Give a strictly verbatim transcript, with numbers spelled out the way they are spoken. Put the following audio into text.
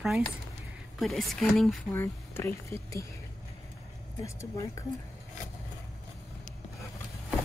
Price, but it's scanning for three fifty. That's the barcode.